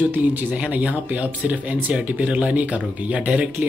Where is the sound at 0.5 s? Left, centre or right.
Right.